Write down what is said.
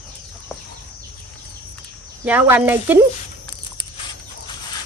Dạ hoành này 9.